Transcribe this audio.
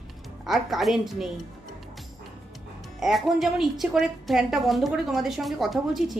আর current নেই। এখন যেমন ইচ্ছে করে ফ্যানটা বন্ধ করে তোমাদের সঙ্গে কথা বলছি, ঠিক।